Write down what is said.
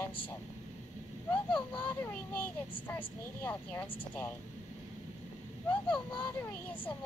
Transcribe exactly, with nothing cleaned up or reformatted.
Robo Lottery made its first media appearance today. Robo Lottery is a